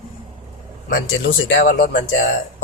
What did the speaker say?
มันจะรู้สึกได้ว่ารถมันจะ